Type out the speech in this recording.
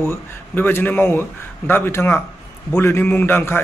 बेबायदिनो मावो। दा बिथाङा बलिउडनि मुंदांखा।